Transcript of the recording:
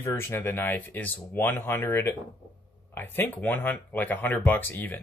Version of the knife is 100, I think 100, like $100 even.